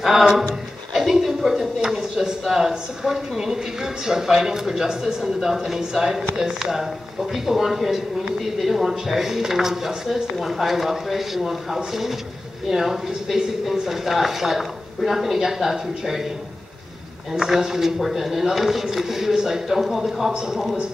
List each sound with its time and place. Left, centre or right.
0.0 s speech: centre
1.2 s a sound: centre
2.4 s a man's voice: centre
17.3 s speech: centre